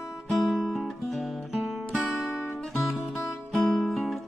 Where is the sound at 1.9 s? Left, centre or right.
Left.